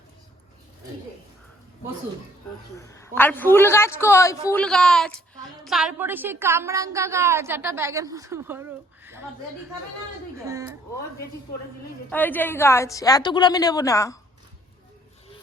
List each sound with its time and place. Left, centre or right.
2.7 s a woman's voice: centre
10.3 s speech: centre
12.1 s a woman's voice: centre